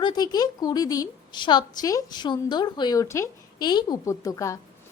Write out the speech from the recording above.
থেকে 20 দিন সবচেয়ে সুন্দর হয়ে ওঠে এই উপত্যকা।